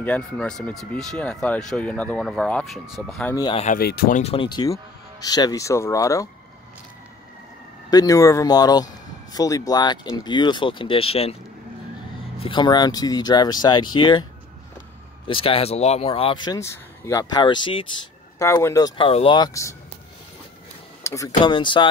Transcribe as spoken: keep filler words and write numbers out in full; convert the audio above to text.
Again from Northside Mitsubishi, and I thought I'd show you another one of our options. So behind me I have a twenty twenty-two Chevy Silverado. Bit newer of a model, fully black in beautiful condition. If you come around to the driver's side here, this guy has a lot more options. You got power seats, power windows, power locks. If we come inside,